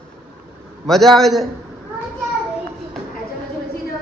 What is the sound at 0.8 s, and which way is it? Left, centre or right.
Speech, centre.